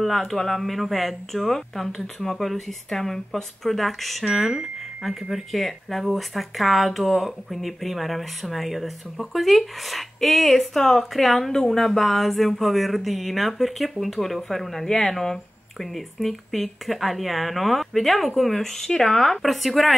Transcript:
Lato alla meno peggio, tanto insomma poi lo sistemo in post production, anche perché l'avevo staccato, quindi prima era messo meglio, adesso è un po' così. E sto creando una base un po' verdina perché appunto volevo fare un alieno, quindi sneak peek alieno. Vediamo come uscirà, però sicuramente.